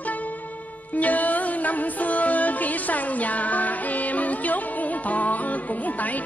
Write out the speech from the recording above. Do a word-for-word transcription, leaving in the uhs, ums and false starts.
Nhớ năm xưa khi sang nhà em chúc thọ cũng tại.